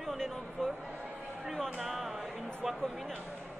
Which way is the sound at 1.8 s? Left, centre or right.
Centre.